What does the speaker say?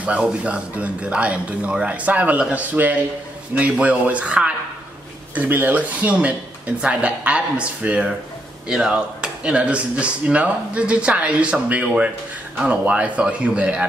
I hope you guys are doing good. I am doing all right. Sorry if I looking sweaty. You know your boy always hot. It's be a little humid inside the atmosphere. Just trying to use some bigger word. I don't know why I thought humid.